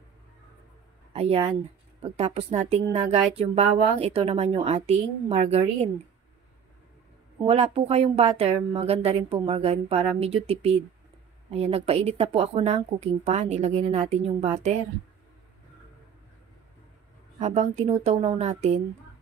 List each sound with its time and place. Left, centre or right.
1.1 s speech: right
7.3 s speech: right
17.4 s speech: right